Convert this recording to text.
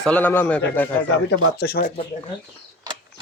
চলেন আমরা মেপে দেখাই। গাভীটা বাচ্চা সহ একবার দেখায়।